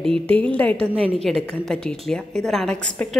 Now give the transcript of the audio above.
Detailed ആയിട്ടൊന്നും എനിക്ക് എടുക്കാൻ പറ്റിയിട്ടില്ല. ഇതൊരു അൺഎക്സ്പെക്റ്റഡ്.